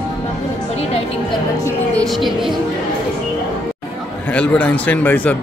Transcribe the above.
बड़ी डाइटिंग कर रखी थी देश के लिए। एल्बर्ट आइंस्टाइन भाई साहब।